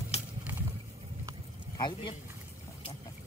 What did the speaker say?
ហើយទៀត។